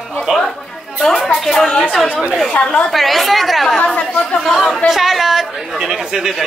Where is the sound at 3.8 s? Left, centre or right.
Left.